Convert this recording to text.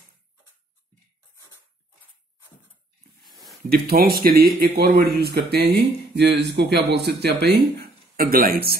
Diphthongs के लिए एक और वर्ड यूज करते हैं जी, जिसको क्या बोल सकते हैं आप? ग्लाइड्स।